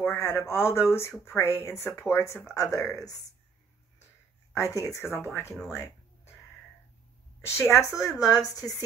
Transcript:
Forehead of all those who pray in support of others. I think it's because I'm blocking the light. She absolutely loves to see.